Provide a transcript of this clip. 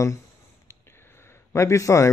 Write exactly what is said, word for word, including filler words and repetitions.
Might be fun.